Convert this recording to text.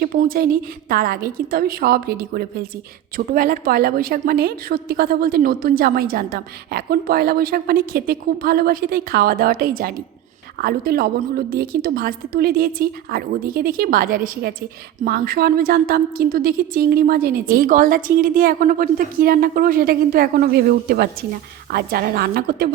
পৌঁছায়নি, তার আগেই কিন্তু আমি সব রেডি করে ফেলছি। ছোটোবেলার পয়লা বৈশাখ মানে সত্যি কথা বলতে নতুন জামাই জানতাম, এখন পয়লা বৈশাখ মানে খেতে খুব ভালোবাসি, তাই খাওয়া দাওয়াটাই জানি। আলুতে লবণ হলুদ দিয়ে কিন্তু ভাজতে তুলে দিয়েছি। আর ওদিকে দেখি বাজার এসে গেছে। মাংস আনবে জানতাম, কিন্তু দেখি চিংড়ি মাছ এনেছে। এই গলদা চিংড়ি দিয়ে এখনও পর্যন্ত কী রান্না করবো সেটা কিন্তু এখনও ভেবে উঠতে পারছি না। আর যারা রান্না করতে